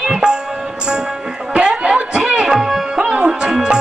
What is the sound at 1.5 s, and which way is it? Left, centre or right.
Music, right.